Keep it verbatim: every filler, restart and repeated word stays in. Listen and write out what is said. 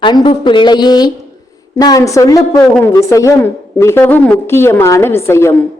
அன்பு பிள்ளையே, நான் சொல்லப்போகும் விஷயம் மிகவும் முக்கியமான விஷயம்.